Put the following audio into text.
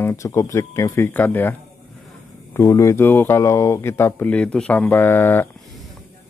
Cukup signifikan ya. Dulu itu kalau kita beli itu sampai